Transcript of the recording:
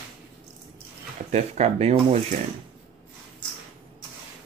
Até ficar bem homogêneo.